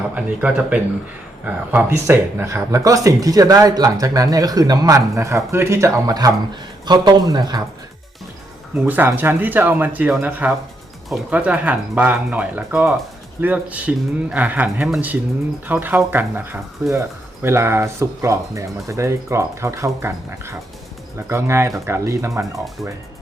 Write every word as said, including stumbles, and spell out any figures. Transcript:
อันนี้ก็จะเป็น ความพิเศษนะครับ แล้วก็สิ่งที่จะได้หลังจากนั้นเนี่ยก็คือน้ำมันนะครับ เพื่อที่จะเอามาทำข้าวต้มนะครับ หมูสามชั้นที่จะเอามาเจียวนะครับ ผมก็จะหั่นบางหน่อย แล้วก็เลือกชิ้นหั่นให้มันชิ้นเท่าๆกันนะครับ เพื่อเวลาสุกกรอบเนี่ยมันจะได้กรอบเท่าๆกันนะครับ แล้วก็ง่ายต่อการรีดน้ำมันออกด้วย